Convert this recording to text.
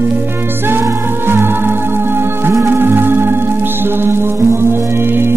Semua.